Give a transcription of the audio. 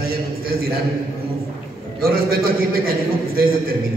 Ustedes dirán, yo respeto aquí el mecanismo que ustedes determinen.